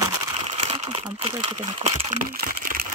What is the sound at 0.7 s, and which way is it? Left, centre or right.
Speech, centre.